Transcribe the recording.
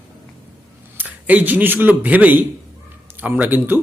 এই জিনিসগুলো ভেবেই আমরা কিন্তু।